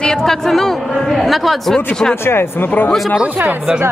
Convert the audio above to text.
И это как-то, ну, накладывает Лучше получается. Мы пробовали на русском, даже.